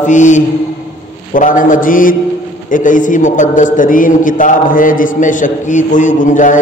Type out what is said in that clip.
कुरान मजीद एक ऐसी मुक़द्दस तरीन किताब है जिसमें शक की कोई गुंजाइश।